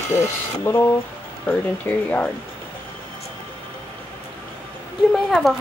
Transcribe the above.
this little bird into your yard. You may have a